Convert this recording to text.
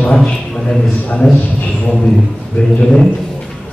Much. My name is Ernest Kivumbi Benjamin.